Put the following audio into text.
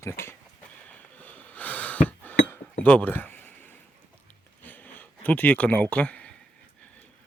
Добре. Тут є канавка.